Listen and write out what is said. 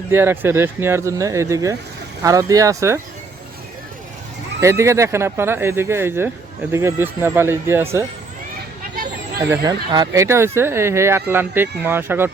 দিয়ে রাখছে রেস্ট নেওয়ার জন্য। এইদিকে আরো দিয়ে আছে। এইদিকে দেখেন আপনারা, এইদিকে এই যে এদিকে বিছনা বালিশ দিয়ে আছে, দেখেন। আর এটা হচ্ছে এই আটলান্টিক মহাসাগর।